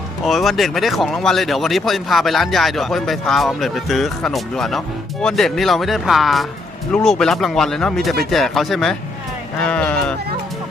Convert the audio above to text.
โอ้ยวันเด็กไม่ได้ของรางวัลเลยเดี๋ยววันนี้พ่อเอ็มพาไปร้านยายดีกว่าพ่อเอ็มไปพาออมเล็ตไปซื้อขนมดีกว่าเนาะวันเด็กนี่เราไม่ได้พาลูกๆไปรับรางวัลเลยเนาะมีแต่ไปแจกเขาใช่ไหม เออ